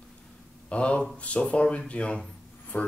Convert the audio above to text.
So far, we, you know, for